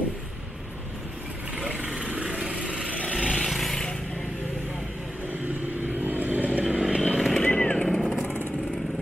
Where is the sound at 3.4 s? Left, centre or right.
Centre.